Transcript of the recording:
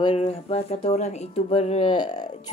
Apa kata orang itu.